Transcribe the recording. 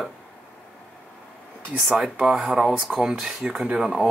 die Sidebar herauskommt. Hier könnt ihr dann auch